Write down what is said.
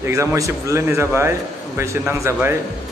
एगजामाव एसे बुलायनाय जाबाय, ओमफ्राय एसे नांजाबाय।